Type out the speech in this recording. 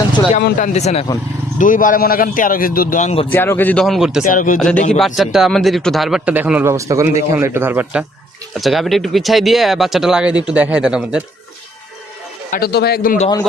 কেমন টানতেছেন এখন? দুইবারে মনে করেন 13 কেজি দুধ দহন করছে। 13 কেজি দহন করতেছেন। আচ্ছা 13 কেজি দুধ দেখি দহন করতেছি। বাচ্চাটা আমাদের একটু ধারবারটা দেখানোর ব্যবস্থা করেন, দেখি আমরা একটু ধারবারটা। আচ্ছা গাভীটা একটু পিছাই দিয়ে বাচ্চাটা লাগাই দিয়ে একটু দেখাই দেন আমাদের। আটো তো ভাই একদম দহন।